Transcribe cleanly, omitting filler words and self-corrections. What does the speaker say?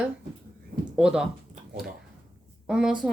Oda. Oda. Ondan sonra.